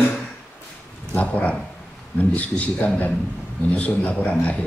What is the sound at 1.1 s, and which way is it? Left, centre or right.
Speech, left.